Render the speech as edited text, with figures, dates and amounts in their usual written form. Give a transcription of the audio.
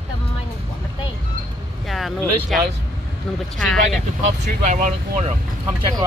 ទឹមហើយនឹងម្ទេស ចានោះ ចា Delicious, guys. នំក ឆាយ She's right next to Pub Street, right around the corner. Come check her.